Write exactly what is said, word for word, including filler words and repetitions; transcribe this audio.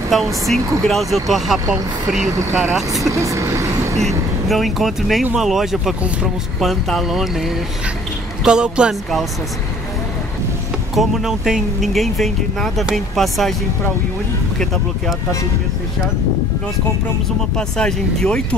Tá uns cinco graus e eu tô a rapar um frio do caraças. E não encontro nenhuma loja pra comprar uns pantalones. Qual é o plano? Calças. Como não tem, ninguém vende nada, vende passagem pra Uyuni, porque tá bloqueado, tá tudo meio fechado. Nós compramos uma passagem de oito.